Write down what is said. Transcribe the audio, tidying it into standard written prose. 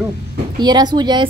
Y era suya.